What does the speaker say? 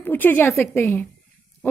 पूछे जा सकते हैं।